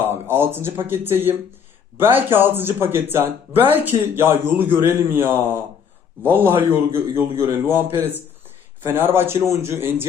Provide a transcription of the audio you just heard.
Abi 6. Paketteyim. Belki 6. Paketten. Belki ya yolu görelim ya. Vallahi yolu görelim. Luan Peres. Fenerbahçeli oyuncu.